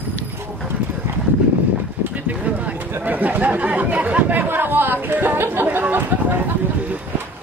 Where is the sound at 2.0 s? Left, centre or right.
Right.